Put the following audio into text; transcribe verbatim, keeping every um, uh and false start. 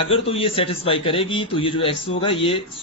अगर तो ये सेटिस्फाई करेगी तो ये जो एक्स होगा ये।